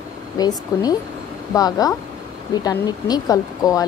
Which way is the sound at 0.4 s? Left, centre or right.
Centre.